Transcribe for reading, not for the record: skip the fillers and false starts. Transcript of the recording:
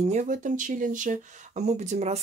В этом челлендже мы будем